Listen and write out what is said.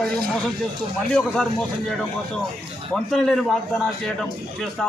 మోసం చేస్తూ మళ్ళీ ఒకసారి మోసం చేయడం కోసం పొంతన లేని వాగ్దానాలు చేస్తూ.